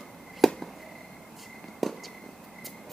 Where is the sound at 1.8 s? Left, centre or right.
Centre.